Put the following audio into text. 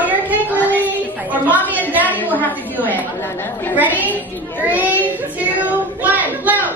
Your cake, Lily, or Mommy and Daddy will have to do it. Ready? 3, 2, 1, blow.